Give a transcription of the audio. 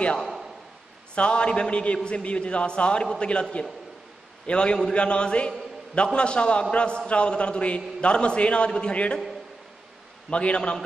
සාරි බැමිණියගේ කුසෙන් බිහි වෙච්ච නිසා සාරිපුත්ත කියලාත් කියනවා. ඒ වගේම බුදු පියාණන් වහන්සේ දකුණ ශ්‍රාවක අග්‍ර ශ්‍රාවක තනතුරේ ධර්ම සේනාධිපති හැටියට මගේ නම නම්.